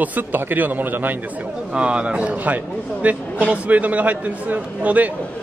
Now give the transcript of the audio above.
スッと履けるようなものじゃないんですよ。ああ、なるほど。はい。で、この滑り止めが入ってるので、